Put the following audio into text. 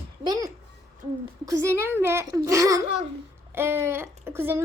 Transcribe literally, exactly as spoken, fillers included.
Benim kuzenim ve ben e, kuzenim.